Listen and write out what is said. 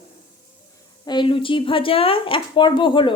এই লুচি ভাজা এক পর্ব হলো।